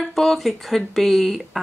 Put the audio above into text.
Notebook, it could be